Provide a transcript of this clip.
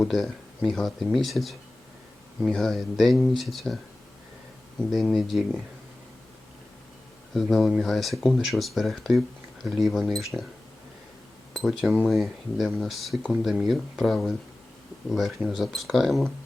Буде мігати місяць, мігає день місяця, день неділі. Знову мігає секунда, щоб зберегти ліва нижня. Потім ми йдемо на секундомір, праву верхню запускаємо.